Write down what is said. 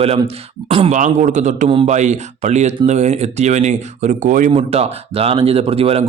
Bank കൊടുക്കുന്ന തൊട്ട് മുമ്പായി പള്ളിയിൽ എത്തിയവന് ഒരു കോഴിമുട്ട ദാനം ചെയ്ത പ്രതിഫലം.